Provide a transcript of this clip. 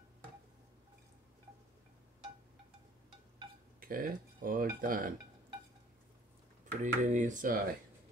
Okay, all done. Put it in inside.